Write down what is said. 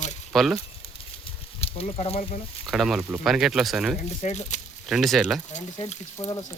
పళ్ళు? పళ్ళు కడమల పైన. కడమలుపులు. పనికి ఎట్లా వస్తాయి నువ్వు? రెండు సైడ్లు. రెండు సైడ్లా? రెండు సైడ్లు పిచ్చి పోదాలు వస్తాయి.